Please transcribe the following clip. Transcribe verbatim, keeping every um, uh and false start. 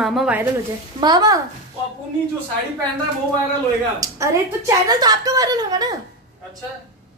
मामा viral हो जाए। मामा वो अपनी जो साड़ी पहन रहा है वो वायरल होएगा। अरे तो चैनल तो आपका वायरल होगा ना। अच्छा।